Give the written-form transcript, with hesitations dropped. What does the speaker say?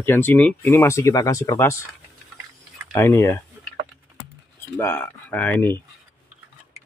Bagian sini, ini masih kita kasih kertas. Nah ini ya. Sebentar. Nah ini.